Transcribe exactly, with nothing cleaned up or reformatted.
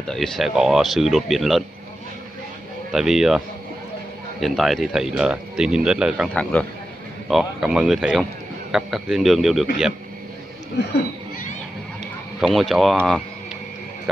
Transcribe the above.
Tới sẽ có sự đột biến lớn. Tại vì uh, hiện tại thì thấy là tình hình rất là căng thẳng rồi. Đó, các mọi người thấy không? Khắp các tuyến đường đều được dẹp, không có cho.